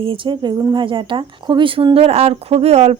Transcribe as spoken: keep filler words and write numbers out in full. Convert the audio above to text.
গেছে বেগুন ভাজাটা। খুবই সুন্দর আর খুবই অল্প।